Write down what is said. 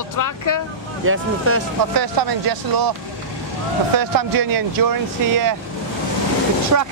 Track? Yes, my first time in Jesolo, my first time doing the endurance here. The track